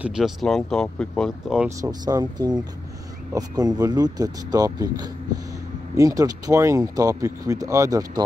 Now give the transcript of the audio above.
Just long topic, but also something of convoluted topic, intertwined topic with other topics.